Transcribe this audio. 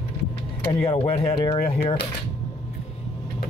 And you got a wet head area here.